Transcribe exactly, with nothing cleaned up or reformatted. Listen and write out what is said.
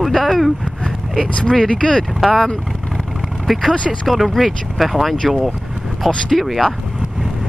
No, it's really good. Um, because it's got a ridge behind your posterior.